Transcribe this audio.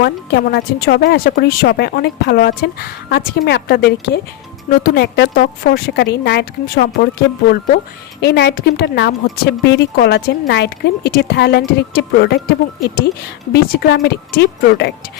কেমন আছেন সবাই? আশা করি সবাই অনেক ভালো আছেন। আজকে আমি আপনাদেরকে নতুন একটা ত্বক ফর্সাকারী নাইট ক্রিম সম্পর্কে বলবো। এই নাইট ক্রিমটার নাম হচ্ছে বেরি collagen night cream. এটি থাইল্যান্ডের একটি প্রোডাক্ট এবং এটি 20 গ্রামের একটি প্রোডাক্ট।